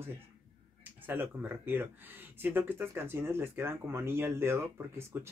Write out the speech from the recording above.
Es a lo que me refiero. Siento que estas canciones les quedan como anillo al dedo porque escuchan.